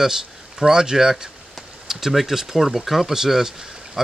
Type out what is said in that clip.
This project to make this portable compass is